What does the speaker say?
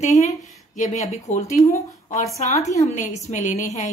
हैं। ये मैं अभी खोलती हूँ और साथ ही हमने इसमें लेने हैं।